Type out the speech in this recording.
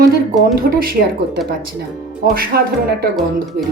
আমাদের গন্ধটা শেয়ার করতে পারছি না, অসাধারণ একটা গন্ধ বেরিয়ে।